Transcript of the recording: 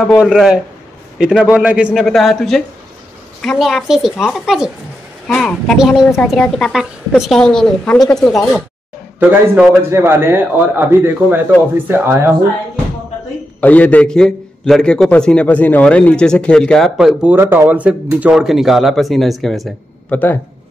बोल रहा है, इतना बोलना किसने बताया तुझे? हमने आपसे ही सीखा है पापा जी। हाँ, कभी हमें यूँ सोच रहे हो कि पापा कुछ कहेंगे नहीं, हम भी कुछ नहीं कहेंगे। तो गाइस 9 बजने वाले हैं और अभी देखो मैं तो ऑफिस से आया हूँ और ये देखिए लड़के को पसीने पसीने हो रहे हैं, नीचे से खेल के आया, पूरा टॉवल से निचोड़ के निकाला पसीना इसके में से, पता है।